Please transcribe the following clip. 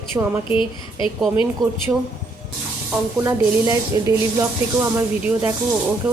আমাকে এই কমেন্ট করছো। Ankana daily life daily blog থেকেও আমার ভিডিও দেখো, ওকেও।